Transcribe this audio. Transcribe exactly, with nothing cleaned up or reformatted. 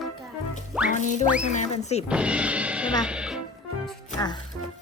อ๋อนี้ด้วยใช่ไหมเป็นสิบใช่ไหมอ่ะ